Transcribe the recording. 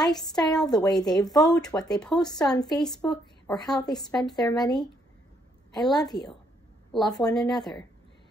Lifestyle, the way they vote, what they post on Facebook, or how they spend their money. I love you. Love one another.